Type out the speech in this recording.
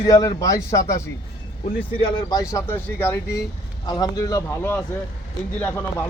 সিরিয়ালের 2287, 19 সিরিয়ালের 2287 গাড়িটি আলহামদুলিল্লাহ ভালো আছে, ইঞ্জিন এখনো ভালো।